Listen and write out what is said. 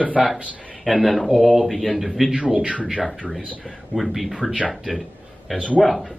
Effects, and then all the individual trajectories would be projected as well.